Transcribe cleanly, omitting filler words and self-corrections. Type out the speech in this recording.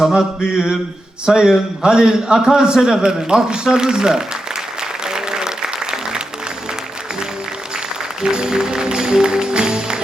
Sanat büyüğüm Sayın Halil Akansel efendim. Alkışlarınızla.